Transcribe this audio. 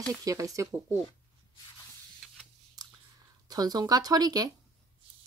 하실 기회가 있을 거고, 전송과 처리계.